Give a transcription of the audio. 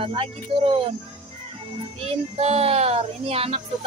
Lagi turun. Pinter. Ini anak suka.